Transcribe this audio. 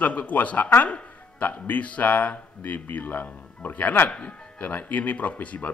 Dalam kekuasaan tak bisa dibilang berkhianat, ya, karena ini profesi baru.